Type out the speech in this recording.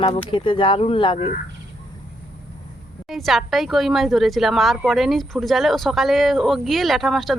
বানাবো, খেতে দারুণ লাগে। এই 4টাই কই মাছ ধরেছিলাম, আর পড়েনি ফুটজালে। ও সকালে ও গিয়ে ল্যাঠা মাছটা।